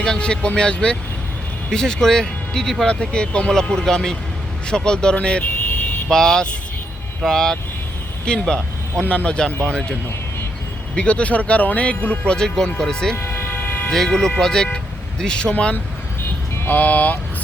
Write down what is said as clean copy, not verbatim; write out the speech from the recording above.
অনেকাংশে কমে আসবে। বিশেষ করে টিটিপাড়া থেকে কমলাপুরগামী সকল ধরনের বাস, ট্রাক কিংবা অন্যান্য যানবাহনের জন্য। বিগত সরকার অনেকগুলো প্রজেক্ট গ্রহণ করেছে, যেগুলো প্রজেক্ট দৃশ্যমান।